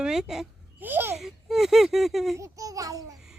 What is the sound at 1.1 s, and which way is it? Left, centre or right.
Speech, centre.